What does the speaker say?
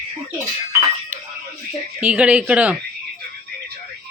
इकडे इकडं.